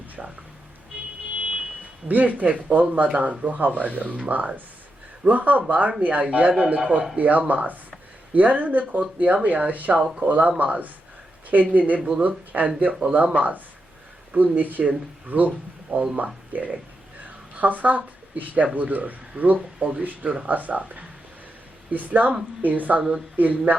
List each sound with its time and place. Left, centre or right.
0.2 s speech: right
2.0 s a woman's voice: right
7.2 s a woman's voice: right
11.9 s speech: right
12.2 s a woman's voice: right